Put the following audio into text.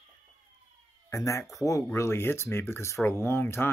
And that quote really hits me because for a long time,